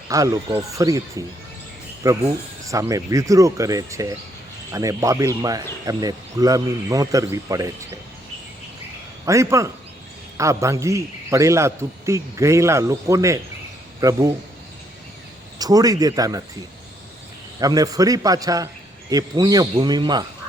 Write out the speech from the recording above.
આ લોકો ફરીથી પ્રભુ સામે વિદ્રોહ કરે છે અને બાબિલમાં એમને ગુલામી નોતરવી પડે છે. અહીં પણ આ ભાંગી પડેલા, તૂટી ગયેલા લોકોને પ્રભુ છોડી દેતા નથી. એમને ફરી પાછા એ પુણ્ય ભૂમિમાં.